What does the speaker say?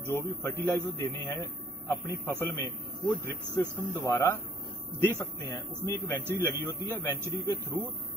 जो भी फर्टिलाइजर देने हैं अपनी फसल में वो ड्रिप सिस्टम द्वारा दे सकते हैं। उसमें एक वेंचरी लगी होती है, वेंचरी के थ्रू।